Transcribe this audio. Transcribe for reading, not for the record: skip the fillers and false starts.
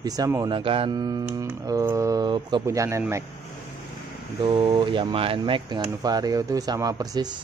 Bisa menggunakan kepunyaan NMAX. Untuk Yamaha NMAX dengan Vario itu sama persis.